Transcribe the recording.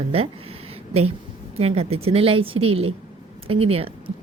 ദേ ഞാൻ കത്തിച്ച് നല്ല ഐശ്വര്യമില്ലേ, എങ്ങനെയാ?